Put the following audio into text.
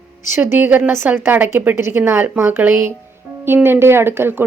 ശുദ്ധീകരണ സ്ഥലത്ത് അടയ്ക്കപ്പെട്ടിരിക്കുന്ന ആത്മാക്കളെ ഇന്നെന്റെ അടുക്കൽ.